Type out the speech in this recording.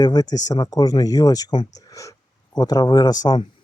Дивитися на кожну гілочку, котра виросла.